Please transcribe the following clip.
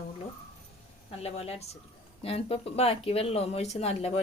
നല്ലപോലെ അടിച്ചെടുക്കാം. ഞാനിപ്പോൾ ബാക്കി വെള്ളവും ഒഴിച്ച് നല്ലപോലെ.